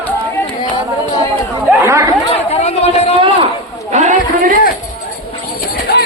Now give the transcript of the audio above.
అన్నా, కర్ర అందుబాటులో రావాలా? కర్ర కడిగి.